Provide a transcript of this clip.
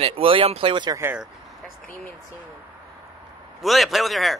William, play with your hair. That's Demon Singing. William, play with your hair.